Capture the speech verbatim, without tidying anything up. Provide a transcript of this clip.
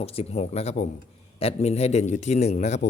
หกสิบหก นะครับผมแอดมินให้เด่นอยู่ที่ หนึ่ง นะครับผม